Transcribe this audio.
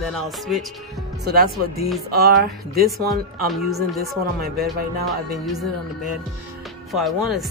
Then I'll switch. So that's what these are. This one, I'm using this one on my bed right now. I've been using it on the bed for, I want to